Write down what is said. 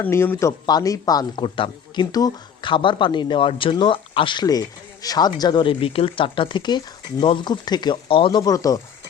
নিয়মিত পানি পান করতাম, কিন্তু খাবার পানি নেওয়ার জন্য আসলে 7 জানুয়ারি বিকেল 4টা থেকে নলকূপ থেকে অনবরত।